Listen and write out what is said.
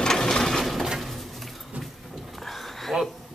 Well,